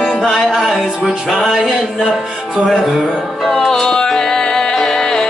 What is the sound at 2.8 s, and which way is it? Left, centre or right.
Music, centre.